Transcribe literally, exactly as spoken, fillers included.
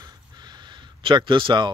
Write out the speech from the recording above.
Check this out.